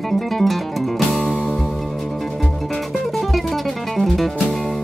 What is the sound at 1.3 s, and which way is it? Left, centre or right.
Music, centre.